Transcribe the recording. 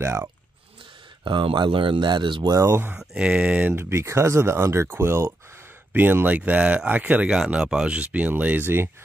Out. I learned that as well. And because of the underquilt being like that, I could have gotten up. I was just being lazy.